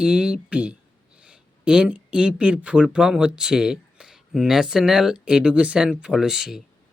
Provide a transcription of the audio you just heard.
এনইপির full form হচ্ছে national education policy.